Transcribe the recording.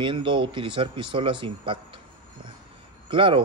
Utilizar pistolas de impacto. Claro.